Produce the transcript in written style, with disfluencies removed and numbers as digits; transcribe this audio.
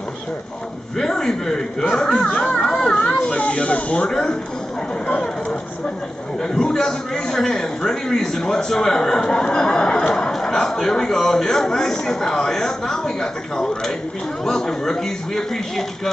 Very, very good. That almost looks like the other quarter. And who doesn't raise their hand for any reason whatsoever? Yep, there we go. Yep, I see it now. Yep, now we got the count right. Welcome, rookies. We appreciate you coming.